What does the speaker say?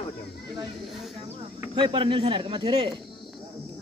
खै पर नेल्सनहरूकोमा थियो रे।